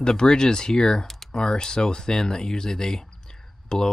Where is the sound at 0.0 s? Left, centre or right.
Left.